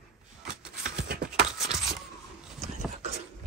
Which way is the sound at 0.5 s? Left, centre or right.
Right.